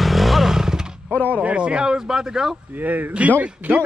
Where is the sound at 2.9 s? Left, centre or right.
Right.